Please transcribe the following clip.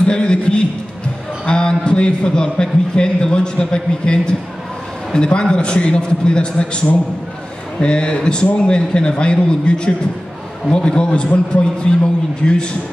Down to the Quay and play for their big weekend, the launch of their big weekend. And the band were astute enough to play this next song. The song went kind of viral on YouTube, and what we got was 1.3 million views.